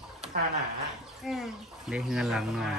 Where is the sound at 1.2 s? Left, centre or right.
Centre.